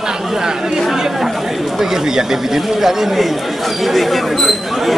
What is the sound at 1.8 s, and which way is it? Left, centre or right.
Speech, centre.